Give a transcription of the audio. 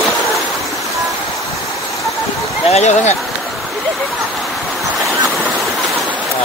Jangan jauh sangat.